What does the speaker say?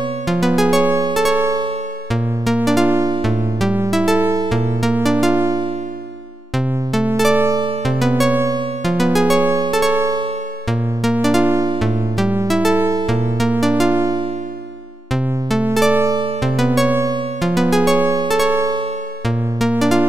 (no speech)